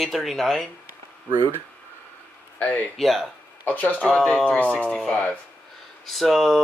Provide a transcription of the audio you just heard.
39? Rude. Hey. Yeah. I'll trust you on day 365. So.